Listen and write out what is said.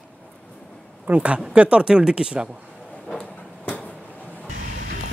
그럼 가. 그 떨어뜨리는 걸 느끼시라고.